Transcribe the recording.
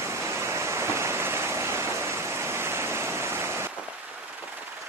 (no speech)